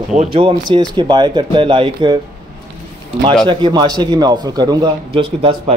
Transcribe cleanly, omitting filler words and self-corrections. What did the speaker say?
और जो हमसे इसके बाय करता है, लाइक माशा की मैं ऑफर करूंगा, जो उसकी 10 पाई।